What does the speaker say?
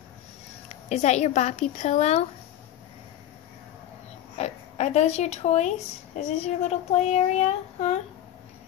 Is that your boppy pillow? Are those your toys? Is this your little play area, huh?